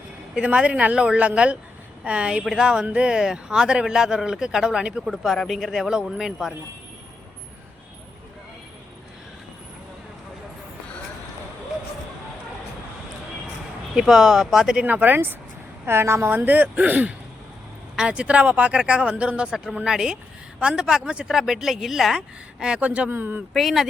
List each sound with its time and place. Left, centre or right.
0.4 s speech: right
5.0 s speech: centre
13.9 s speech: centre
14.8 s speech: right
15.9 s speech: right
17.9 s speech: centre
19.5 s speech: centre
22.8 s speech: right
23.0 s speech: right
23.6 s speech: centre